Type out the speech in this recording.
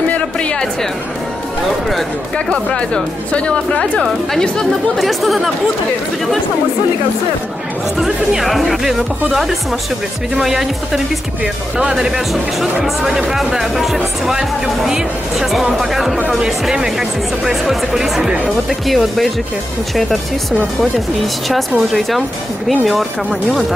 Мероприятие. Love Radio. Как Love Radio? Сегодня Love Radio? Они что-то напутали, все что-то напутали. Сегодня точно мой сольный концерт. Что за фигня? Блин, мы походу адресом ошиблись. Видимо, я не в тот Олимпийский приехала. Да ладно, ребят, шутки шутками. Сегодня, правда, большой фестиваль любви. Сейчас мы вам покажем, пока у меня есть время, как здесь все происходит за кулисами. Вот такие вот бейджики получают артисты на входе. И сейчас мы уже идем к гримеркам. Они вон там.